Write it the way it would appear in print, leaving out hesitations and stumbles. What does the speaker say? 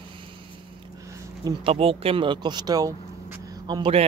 Tím pavoukem kostrou. On bude.